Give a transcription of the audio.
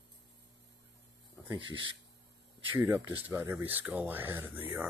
I think she's chewed up just about every skull I had in the yard.